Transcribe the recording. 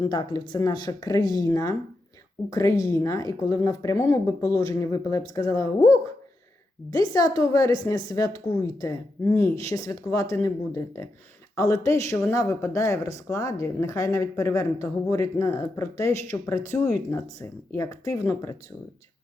Пентаклів — це наша країна, Україна. І коли вона в прямому би положенні випала, я б сказала: ух, 10 вересня святкуйте. Ні, ще святкувати не будете. Але те, що вона випадає в розкладі, нехай навіть перевернуто, говорить про те, що працюють над цим і активно працюють.